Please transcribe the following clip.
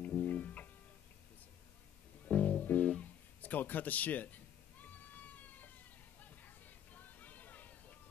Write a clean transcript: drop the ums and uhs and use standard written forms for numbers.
It's called Cut the Shit.